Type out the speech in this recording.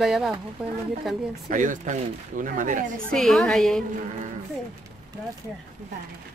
Allá abajo podemos ir también. Sí. Ahí donde están unas maderas. Sí, ahí. Ah. Sí, gracias. Bye.